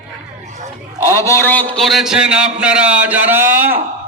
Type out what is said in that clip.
অবরোধ করেছেন আপনারা যারা।